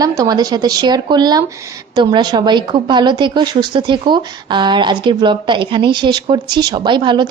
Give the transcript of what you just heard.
তোমাদের সাথে শেয়ার করলাম। তোমরা সবাই খুব ভালো থেকো, সুস্থ থেকো। আর আজকের ব্লগটা এখানেই শেষ করছি। সবাই ভালো।